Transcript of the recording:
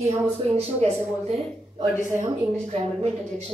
कि हम उसको इंग्लिश में कैसे बोलते हैं और जिसे हम इंग्लिश ग्रामर में इंटरजेक्शन।